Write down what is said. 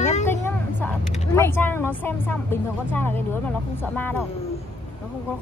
Em kinh lắm, sợ. Con Trang nó xem xong, bình thường con Trang là cái đứa mà nó không sợ ma đâu. Nó không có.